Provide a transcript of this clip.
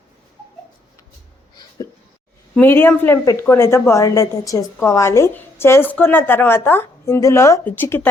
Medium flame పెట్టుకొని అయితే boiled అయితే చేసుకోవాలి. చేసుకున్న తర్వాత ఇందులో రుచికి